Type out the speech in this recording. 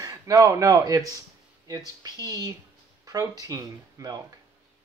No, it's pea protein milk.